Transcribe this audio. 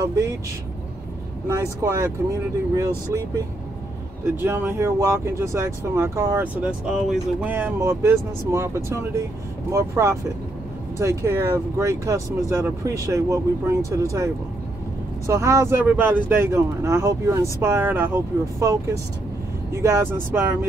Beach, nice quiet community, real sleepy. The gentleman here walking just asked for my card, so that's always a win. More business, more opportunity, more profit. Take care of great customers that appreciate what we bring to the table. So how's everybody's day going? I hope you're inspired. I hope you're focused. You guys inspire me.